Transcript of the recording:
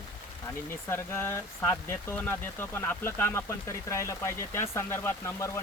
आणि निसर्ग साथ देतो ना देतो, पण आपलं काम आपण करीत राहिलं पाहिजे. त्या संदर्भात नंबर 1.